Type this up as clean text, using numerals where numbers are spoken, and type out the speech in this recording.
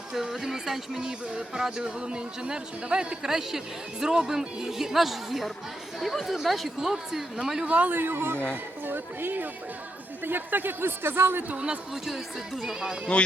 Вадим Олександрович мені порадив, головний інженер, що давайте краще зробимо наш герб. І от наші хлопці намалювали його. От, і так як ви сказали, то у нас вийшло все дуже гарно. Ну,